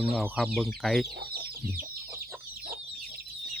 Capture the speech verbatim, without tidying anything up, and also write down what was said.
งเอาครับเบิ่งไก่อืม